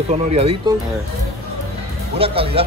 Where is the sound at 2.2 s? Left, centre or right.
Centre.